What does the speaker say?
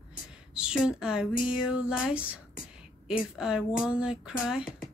Soon I realize if I wanna cry.